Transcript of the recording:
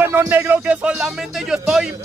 Bueno, negro, que solamente yo estoy.